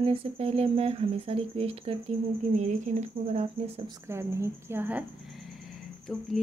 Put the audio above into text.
करने से पहले मैं हमेशा रिक्वेस्ट करती हूँ कि मेरे चैनल को अगर आपने सब्सक्राइब नहीं किया है तो प्लीज़।